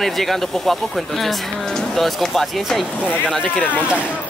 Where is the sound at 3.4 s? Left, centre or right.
Left.